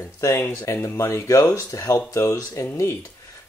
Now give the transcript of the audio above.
Things, and the money goes to help those in need.